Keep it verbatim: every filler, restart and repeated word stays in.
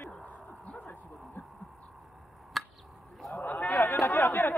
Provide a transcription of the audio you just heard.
정말 잘 치거든요. 뛰어, 뛰어, 뛰어, 뛰어.